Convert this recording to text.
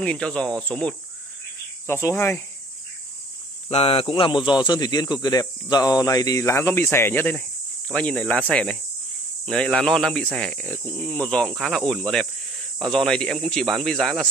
Nghìn cho giò số 1. Giò số 2 là cũng là một giò sơn thủy tiên cực kỳ đẹp. Giò này thì lá nó bị xẻ nhá, đây này. Các bác nhìn này, lá xẻ này. Đấy, lá non đang bị xẻ, cũng một giò cũng khá là ổn và đẹp. Và giò này thì em cũng chỉ bán với giá là